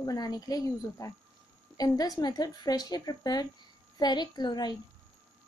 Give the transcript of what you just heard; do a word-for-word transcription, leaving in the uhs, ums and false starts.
बनाने के लिए यूज़ होता है। In this method freshly prepared ferric chloride.